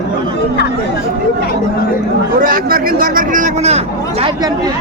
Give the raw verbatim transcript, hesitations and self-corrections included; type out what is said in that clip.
গরু একবার কিন দরকার কিনা লাগবে না, লাইফ গ্যারান্টি।